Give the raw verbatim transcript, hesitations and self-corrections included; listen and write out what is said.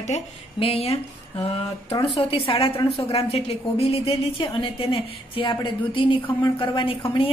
માટે મેં અહીંયા ત્રણસોથી સાડા ત્રણસો ગ્રામ જેટલી કોબી લીધેલી છે અને તેને જે આપણે દૂધીની ખમણ કરવાની ખમણી.